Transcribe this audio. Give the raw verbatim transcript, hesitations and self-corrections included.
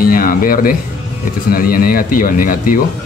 Línea verde, esta es una línea negativa, el negativo.